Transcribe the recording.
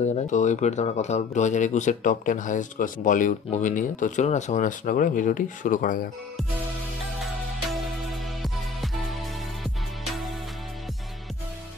জানাই। তো এই ভিডিওতে আমরা কথা বলবো 2021-এর top 10 highest gross Bollywood movie নিয়ে। তো চলুন আর সময় নষ্ট না করে ভিডিওটি শুরু করা যাক।